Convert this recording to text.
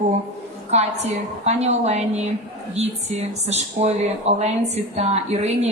Каті, пані Олені, Віці, Сашкові, Оленці та Ірині.